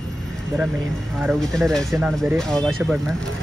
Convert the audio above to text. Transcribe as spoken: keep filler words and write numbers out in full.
ഇവരെ മെയിൻ ആരോഗ്യത്തിന്റെ രഹസ്യം എന്നാണ് ഇവർ അവകാശപ്പെടുന്നത്.